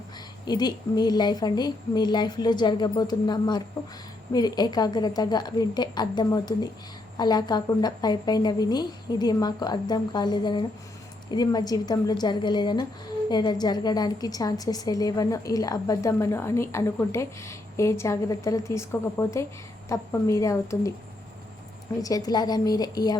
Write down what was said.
ఇది మీ లైఫ్ అండి. మీ లైఫ్లో జరగబోతున్న మార్పు మీరు ఏకాగ్రతగా వింటే అర్థమవుతుంది. అలా కాకుండా పై పైన విని ఇది మాకు అర్థం కాలేదనను, ఇది మా జీవితంలో జరగలేదనో, లేదా జరగడానికి ఛాన్సెస్ లేవనో, ఇలా అబద్ధమనో అని అనుకుంటే ఏ జాగ్రత్తలు తీసుకోకపోతే తప్పు మీదే అవుతుంది. మీ చేతులారా మీరే ఈ.